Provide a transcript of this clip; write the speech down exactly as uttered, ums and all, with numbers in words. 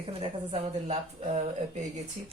এখানে দেখা যাচ্ছে আমাদের লাভ আহ, পেয়ে গেছি।